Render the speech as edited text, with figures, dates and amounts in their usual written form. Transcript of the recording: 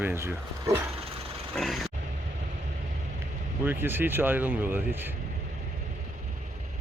Benziyor. Bu ikisi hiç ayrılmıyorlar hiç.